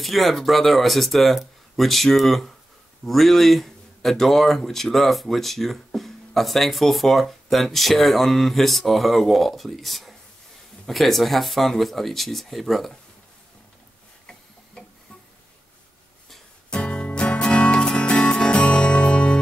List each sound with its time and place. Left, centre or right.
0.0 s speech: centre
14.8 s tick-tock: centre
16.7 s music: left